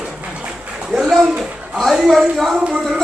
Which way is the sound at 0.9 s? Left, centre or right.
Centre.